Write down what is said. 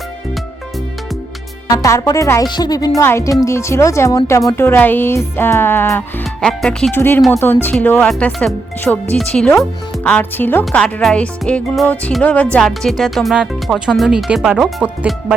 তারপরে রাইসের বিভিন্ন আইটেম দিয়েছিল, যেমন টমেটো রাইস, একটা খিচুড়ির মতন ছিল, একটা সবজি ছিল, আর ছিল কার্ড রাইস, এগুলো ছিল। এবার যার যেটা তোমরা পছন্দ নিতে পারো, প্রত্যেকবার।